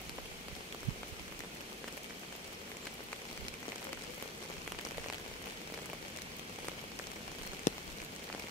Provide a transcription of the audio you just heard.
(no speech)